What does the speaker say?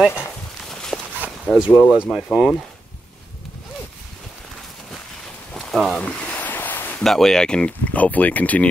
As well as my phone. That way I can hopefully continue.